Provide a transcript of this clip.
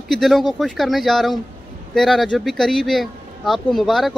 आपकी दिलों को खुश करने जा रहा हूँ। 13 रजब भी करीब है, आपको मुबारक।